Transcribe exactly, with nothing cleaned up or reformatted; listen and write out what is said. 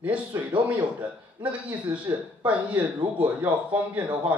连水都没有的。那个意思是半夜如果要方便的话。